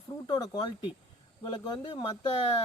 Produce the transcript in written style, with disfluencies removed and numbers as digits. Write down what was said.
ஃப்ரூட்டோட quality உங்களுக்கு வந்து மற்ற